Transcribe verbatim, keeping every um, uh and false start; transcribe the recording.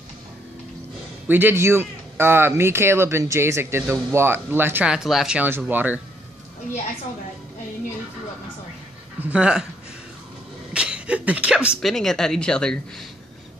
We did you, uh, me, Caleb, and Jazek did the wa- try not to laugh challenge with water. Yeah, I saw that. I nearly threw up myself. They kept spinning it at each other.